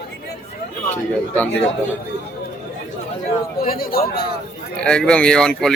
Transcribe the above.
ঠিক আছে, ডান দিকে দাঁড়া। একদম A1 quality.